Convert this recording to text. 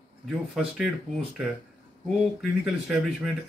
जो first aid post है वो क्लिनिकल एस्टेब्लिशमेंट।